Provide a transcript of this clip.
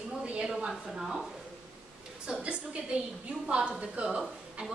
Ignore the yellow one for now. So just look at the blue part of the curve, and